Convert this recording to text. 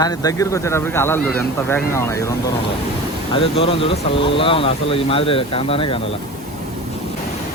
కానీ దగ్గరికి వచ్చేటప్పటికి అలలు చూడు ఎంత వేగంగా ఉన్నాయి ఈ రెండు దూరంలో. అదే దూరం చూడు చల్లగా ఉంది, అసలు ఈ మాదిరి కాందానే కానాల.